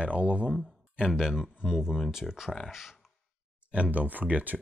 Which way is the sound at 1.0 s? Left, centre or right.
Centre.